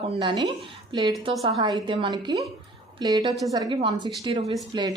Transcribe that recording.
కాకుండానే ప్లేట్తో సహా అయితే మనకి ప్లేట్ వచ్చేసరికి 160 రూపీస్ ప్లేట్.